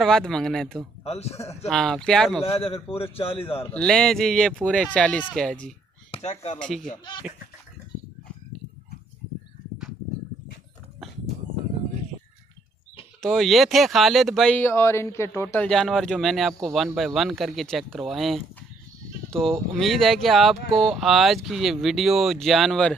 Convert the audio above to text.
बाद मंगना है तू। हाँ, प्यार ले जा फिर पूरे 40,000। लें जी, ये पूरे 40 के है जी। चेक कर। ठीक है। तो ये थे खालिद भाई और इनके टोटल जानवर जो मैंने आपको one by one करके चेक करवाए हैं। तो उम्मीद है कि आपको आज की ये वीडियो जानवर।